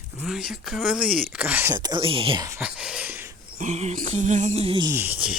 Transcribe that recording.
Ой, яка велика лева. Ой, який великий.